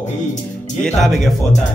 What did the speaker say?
Yeta bɛ kɛ fɔta ye.